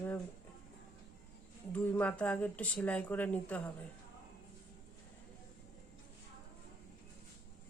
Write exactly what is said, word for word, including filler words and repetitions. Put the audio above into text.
দুই মাথা আগে একটু সেলাই করে নিতে হবে।